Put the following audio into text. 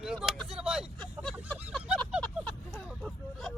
কি দৌড়তেছে রে ভাই?